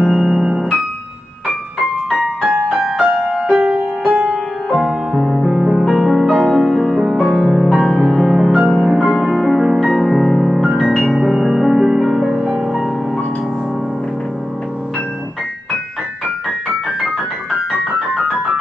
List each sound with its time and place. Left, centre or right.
0.0 s keyboard: centre
0.5 s piano: centre
1.5 s keyboard: centre
3.0 s music: centre
3.6 s music: right
4.6 s music: centre
5.1 s music: centre
5.5 s music: centre
17.0 s keyboard: centre